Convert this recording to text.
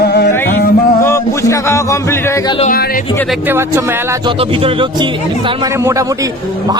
তো ফুচকা খাওয়া কমপ্লিট হয়ে গেল। আর এদিকে দেখতে পাচ্ছ মেলা যত ভিতরে ঢুকছি তার মানে মোটামুটি।